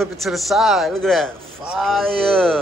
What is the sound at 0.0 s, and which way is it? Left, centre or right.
A man's voice, centre.